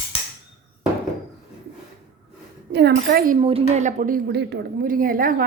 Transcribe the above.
ഇനി നമുക്ക് ഈ മുരിങ്ങയില പൊടിയും കൂടി ഇട്ട് കൊടുക്കും. മുരിങ്ങയില.